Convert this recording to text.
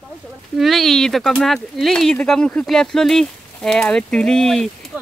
လၢအံၤသကိးမုၣ် လၢအံၤသကိးမုၣ်ဃုကျဲဖျိလံ, အဝဲတုၤလံ.